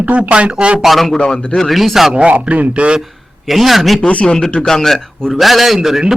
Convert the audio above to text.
2.0 படம் கூட வந்துட்டு ரிலீஸ் ஆகும் அப்படின்ட்டு எல்லாருமே பேசி வந்துட்டு இருக்காங்க. ஒருவேளை இந்த ரெண்டு